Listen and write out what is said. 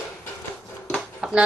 আপনারা।